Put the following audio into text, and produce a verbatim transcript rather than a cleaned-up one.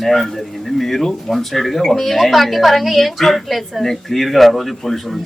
న్యాయం జరిగింది. మీరు వన్ సైడ్ గా వాళ్ళకి న్యాయం మేము పార్టీ పరంగా ఏం చేయాలని చెప్పి చూడట్లేదు సార్. నేను క్లియర్ గా ఆ రోజు పోలీసులు.